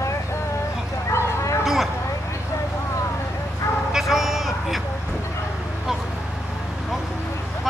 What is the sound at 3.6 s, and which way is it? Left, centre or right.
Bow-wow, left.